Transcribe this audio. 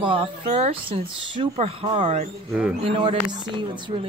Off first, and it's super hard in order to see what's really.